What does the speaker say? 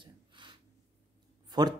For.